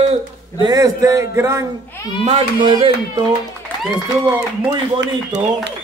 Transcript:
De este gran magno evento que estuvo muy bonito.